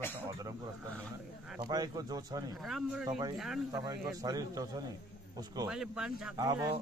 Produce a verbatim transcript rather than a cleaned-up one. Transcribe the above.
अधर्मको रास्ता होइन। तपाईँको जो छ नि, तपाईँ तपाईँको शरीर जो छ नि उसको अब।